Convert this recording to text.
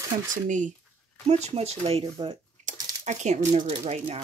come to me much, much later, but I can't remember it right now.